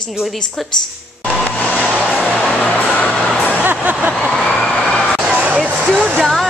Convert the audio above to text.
Enjoy these clips. It's too dark.